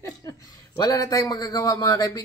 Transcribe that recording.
Wala na tayong magagawa, mga kaibigan.